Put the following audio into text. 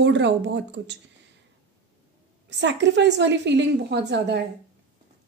रहा हो बहुत कुछ, सैक्रिफाइस वाली फीलिंग बहुत ज़्यादा है।